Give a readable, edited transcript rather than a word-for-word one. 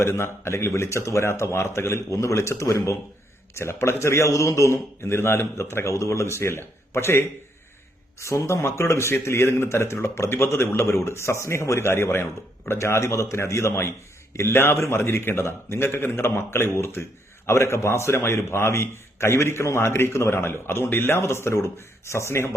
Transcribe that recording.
വരുന്ന അല്ലെങ്കിൽ വെളിച്ചത്ത് വരാത്ത വാർത്തകളിൽ ഒന്ന് വെളിച്ചത്ത് വരുമ്പം ചിലപ്പോഴൊക്കെ ചെറിയ കൗതുകം തോന്നും. എന്നിരുന്നാലും ഇതത്ര കൗതുകമുള്ള വിഷയമല്ല. പക്ഷേ സ്വന്തം മക്കളുടെ വിഷയത്തിൽ ഏതെങ്കിലും തരത്തിലുള്ള പ്രതിബദ്ധത ഉള്ളവരോട് സസ്നേഹം ഒരു കാര്യം പറയാനുള്ളൂ. ഇവിടെ ജാതി മതത്തിന് അതീതമായി എല്ലാവരും അറിഞ്ഞിരിക്കേണ്ടതാണ്. നിങ്ങൾക്കൊക്കെ നിങ്ങളുടെ മക്കളെ ഓർത്ത് അവരൊക്കെ ഭാസുരമായ ഒരു ഭാവി കൈവരിക്കണമെന്ന് ആഗ്രഹിക്കുന്നവരാണല്ലോ. അതുകൊണ്ട് എല്ലാ മതസ്ഥരോടും സസ്നേഹം.